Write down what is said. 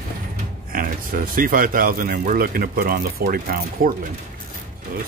And it's a C5000, and we're looking to put on the 40-pound Cortland. So let's